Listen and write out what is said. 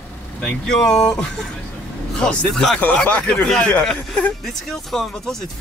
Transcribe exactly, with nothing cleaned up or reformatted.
Thank you. Gast, dit ga ik vaker doen. Ja. Dit scheelt gewoon, wat was dit?